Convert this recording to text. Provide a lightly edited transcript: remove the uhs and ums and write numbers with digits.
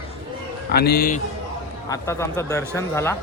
आणि आत्ताच आमचं दर्शन झाला.